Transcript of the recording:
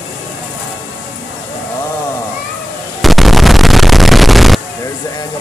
Ah. There's the annual.